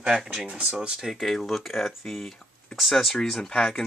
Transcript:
Packaging. So let's take a look at the accessories and pack.